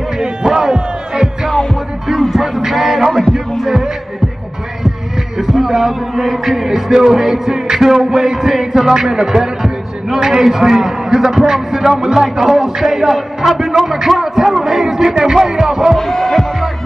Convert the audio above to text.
Whoa, A-Town, what it do, brother man? I'ma give them the head and they gon' bang their head. It's 2018, they still hating, still waiting till I'm in a better picture, no HD. Cause I promise that I'ma light the whole state up. I've been on my grind, tell them haters get their weight up, homie. And my life.